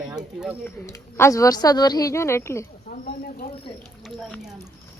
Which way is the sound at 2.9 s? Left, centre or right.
Left.